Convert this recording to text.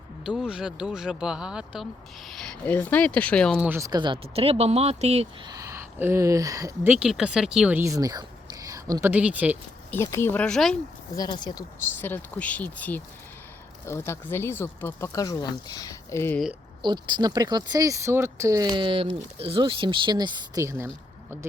Дуже-дуже багато. Знаєте, що я вам можу сказати? Треба мати декілька сортів різних. Он подивіться, який врожай. Зараз я тут серед кущиці отак залізу, покажу вам. От, наприклад, цей сорт зовсім ще не стигне. От.